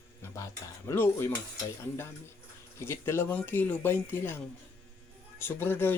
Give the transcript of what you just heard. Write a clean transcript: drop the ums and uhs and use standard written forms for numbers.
Na bata. Maluoy man kay ang dami. Higit 2 kilo, 20 lang. Sobra daw.